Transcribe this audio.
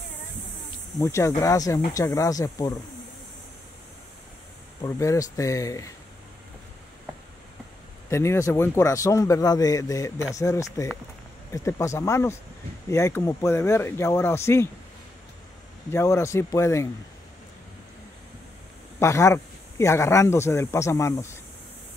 Muchas gracias, muchas gracias por ver tenido ese buen corazón, ¿verdad? De hacer este pasamanos. Y ahí, como puede ver, ya ahora sí pueden bajar y agarrándose del pasamanos.